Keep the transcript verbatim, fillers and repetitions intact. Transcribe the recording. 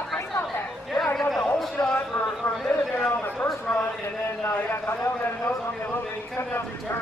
Race out there. Yeah, I got the whole shot for, for a minute there on the first run, and then uh, yeah, Cardell got a nose on me a little bit. He come down through turn.